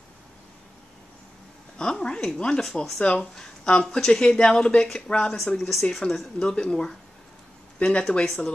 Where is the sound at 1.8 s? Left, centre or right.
Centre.